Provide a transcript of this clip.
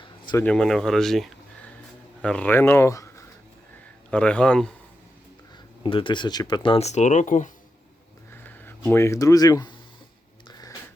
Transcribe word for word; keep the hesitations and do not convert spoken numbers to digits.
Сьогодні у мене в гаражі Renault Regane дві тисячі п'ятнадцятого року. Моїх друзів.